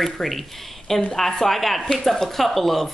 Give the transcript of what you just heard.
Pretty. And so I got picked up a couple of